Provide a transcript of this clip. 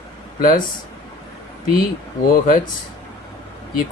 Plus pOH.